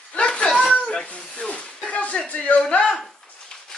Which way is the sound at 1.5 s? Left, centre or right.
Left.